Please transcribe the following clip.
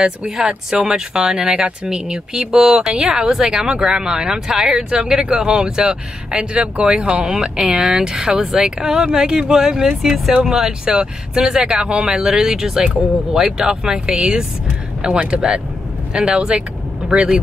We had so much fun and I got to meet new people. And yeah, I was like, I'm a grandma and I'm tired, so I'm gonna go home. So I ended up going home and I was like, oh, Maggie boy, I miss you so much. So as soon as I got home, I literally just like wiped off my face and went to bed. And that was like really